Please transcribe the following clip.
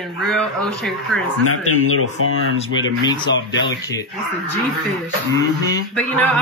Real ocean currents. Not them little farms where the meat's all delicate. It's a G fish. Mm-hmm. But you know,